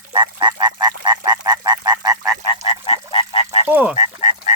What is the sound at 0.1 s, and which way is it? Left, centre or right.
Frog, centre.